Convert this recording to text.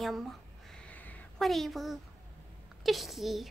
Whatever. Just see.